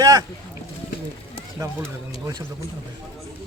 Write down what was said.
बोल, दोन शब्द बोल.